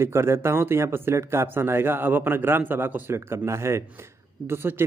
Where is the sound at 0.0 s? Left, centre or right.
Right.